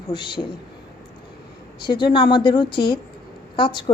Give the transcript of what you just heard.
নির্ভরশীল। সেজন্য আমাদের উচিত কাজ।